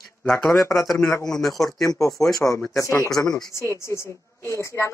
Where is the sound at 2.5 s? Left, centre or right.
Left.